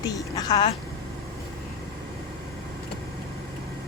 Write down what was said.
ตินะคะ